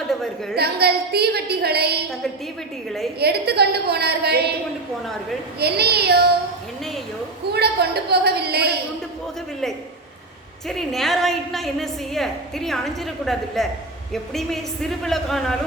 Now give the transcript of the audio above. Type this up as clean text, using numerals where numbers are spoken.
அவர்கள் தங்கள் தீவட்டிகளை தங்கள் தீவெட்டிகளை எடுத்துக்கொண்டு போனார்கள். எடுத்துக்கொண்டு போனார்கள். எண்ணெயையோ எண்ணெயையோ கூட கொண்டு போகவில்லை. கொண்டு போகவில்லை. சரி, நேரம் ஆயிட்டுனா என்ன செய்ய? திரி அணைஞ்சிடக்கூடாது இல்லை. எப்படியுமே சிறு விளக்கானாலும்.